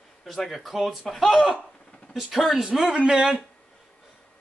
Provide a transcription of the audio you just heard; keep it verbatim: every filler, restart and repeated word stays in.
There's like a cold spot. Oh! This curtain's moving, man!